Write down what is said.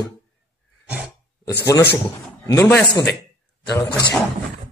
Îți fur nășucul. Nu-l mai ascunde. Dă-l încoace.